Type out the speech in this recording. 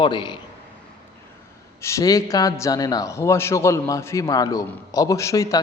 করে। সে কাজ জানে না। হুয়া শগল মাফি মালুম, অবশ্যই।